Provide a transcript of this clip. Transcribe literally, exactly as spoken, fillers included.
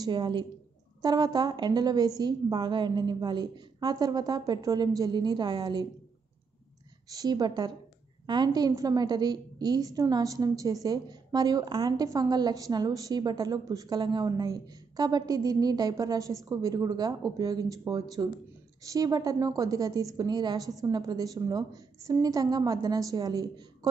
చేయాలి. తర్వాత ఎండలో వేసి బాగా ఎండనివ్వాలి. ఆ తర్వాత పెట్రోలియం జెల్లీని రాయాలి. She butter anti inflammatory, ఈస్ట్ను నాశనం చేసే మరియు యాంటీ ఫంగల్ లక్షణాలు షీ బటర్లో పుష్కలంగా ఉన్నాయి. కాబట్టి దీన్ని డైపర్ ర్యాషెస్కు విరుగుడుగా ఉపయోగించుకోవచ్చు. షీ బటర్ను కొద్దిగా తీసుకుని ర్యాషెస్ ఉన్న ప్రదేశంలో సున్నితంగా మర్దన చేయాలి.